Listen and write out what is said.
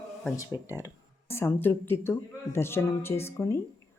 పంచిపెట్టారు. సంతృప్తితో దర్శనం చేసుకొని.